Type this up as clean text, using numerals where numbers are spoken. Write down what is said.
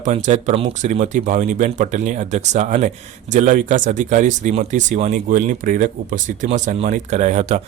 પંચાયત પ્રમુખ શ્રીમતી ભાવિનીબેન પટેલની અધ્યક્ષતા અને જિલ્લા વિકાસ અધિકારી શ્રીમતી શિવાની ગોયલની પ્રેરક ઉપસ્થિતિમાં સન્માનિત કરાયા હતા.